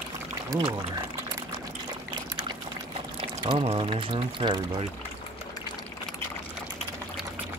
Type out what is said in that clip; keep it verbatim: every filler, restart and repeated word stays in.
Move over. Come on, there's room for everybody.